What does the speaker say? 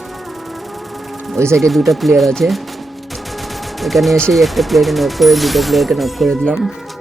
ওই সাইডে দুটো প্লেয়ার আছে। এখানে এসেই একটা প্লেয়ারকে নক করে দুটো প্লেয়ারকে নক করে দিলাম।